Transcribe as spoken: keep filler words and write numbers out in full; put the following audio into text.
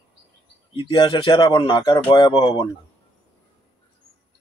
ইতিহাসে সেরা বন্যা, আকার ভয়াবহ বন্যা।